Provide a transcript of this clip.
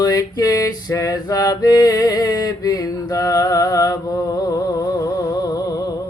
কে সে যাবে বৃন্দাবন।